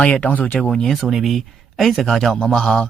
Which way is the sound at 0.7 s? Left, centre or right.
Centre.